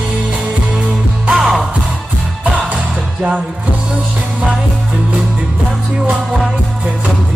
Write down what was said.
อ้าว มาจัดยาให้ครบแล้วใช่ไหมอย่าลืมดื่มน้ำที่วางไว้แค่ทำให้